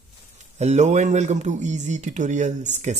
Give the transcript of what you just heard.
Hello and welcome to Easy Tutorials.